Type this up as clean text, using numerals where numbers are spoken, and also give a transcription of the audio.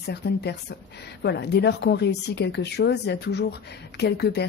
Certaines personnes. Voilà, dès lors qu'on réussit quelque chose, il y a toujours quelques personnes.